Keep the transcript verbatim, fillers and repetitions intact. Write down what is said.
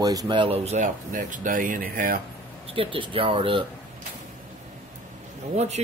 Always mellows out the next day anyhow. Let's get this jarred up. Now once you